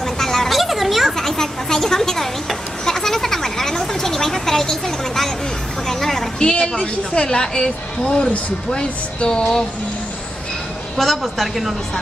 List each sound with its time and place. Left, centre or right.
0.0 s a sound: centre
0.5 s children playing: centre
1.2 s a sound: centre
6.4 s a woman's voice: left
11.0 s a woman's voice: centre
11.4 s speech: centre